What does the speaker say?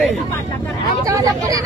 आमच्या.